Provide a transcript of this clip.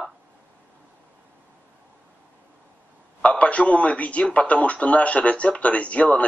А почему мы видим? Потому что наши рецепторы сделаны.